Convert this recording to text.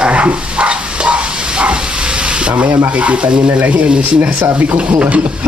Mamaya makikita nyo na lang yun yung sinasabi ko kung ano.